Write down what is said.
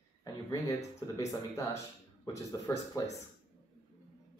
And you bring it to the Beis HaMikdash, which is the first place.